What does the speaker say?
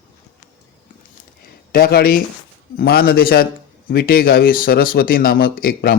त्या काळी मानदेशात विटे गावी सरस्वती नामक एक ब्राह्मण.